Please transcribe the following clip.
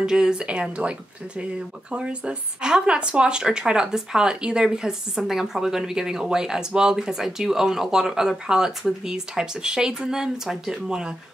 Oranges and like, what color is this? I have not swatched or tried out this palette either because this is something I'm probably going to be giving away as well, because I do own a lot of other palettes with these types of shades in them, so I didn't want to